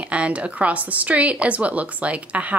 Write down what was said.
And across the street is what looks like a house.